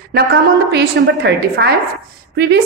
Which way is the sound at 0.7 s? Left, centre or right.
Right.